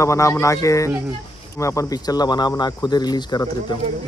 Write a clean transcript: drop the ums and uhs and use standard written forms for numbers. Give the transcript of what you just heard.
बना बना के, मैं अपन पिक्चर ला बना बना के खुदे रिलीज करत रहता हूँ।